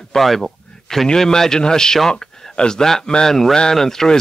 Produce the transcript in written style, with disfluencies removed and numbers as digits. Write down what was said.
Bible. Can you imagine her shock as that man ran and threw his